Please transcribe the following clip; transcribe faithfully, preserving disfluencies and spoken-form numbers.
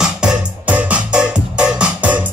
(no speech)